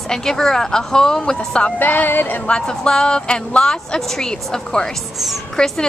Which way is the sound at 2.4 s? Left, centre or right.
Left.